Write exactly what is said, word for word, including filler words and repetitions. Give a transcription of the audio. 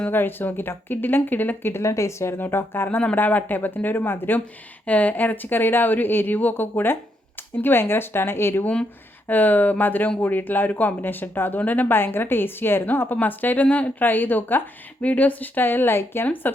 ഒന്ന് കഴിച്ച് നോക്കിട്ടോ. കിടിലം കിടിലം കിടിലം ടേസ്റ്റ് ആയിരുന്നു കേട്ടോ. കാരണം നമ്മുടെ ആ വട്ടയപ്പത്തിന്റെ ഒരു മധുരവും ഇറച്ചിക്കറിയുടെ ആ ഒരു എരിവും ഒക്കെ കൂടെ എനിക്ക് ഭയങ്കര ഇഷ്ടമാണ്. എരിവും മധുരവും കൂടിയിട്ടുള്ള ആ ഒരു കോമ്പിനേഷൻ കേട്ടോ. അതുകൊണ്ട് തന്നെ ഭയങ്കര ടേസ്റ്റി ആയിരുന്നു. അപ്പോൾ മസ്റ്റായിട്ടൊന്ന് ട്രൈ ചെയ്ത് നോക്കുക. വീഡിയോസ് ഇഷ്ടമായാൽ ലൈക്ക് ചെയ്യാനും.